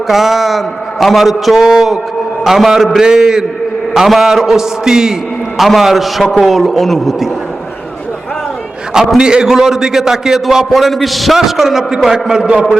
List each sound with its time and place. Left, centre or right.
0.1 s a man's voice: centre
9.1 s a man's voice: centre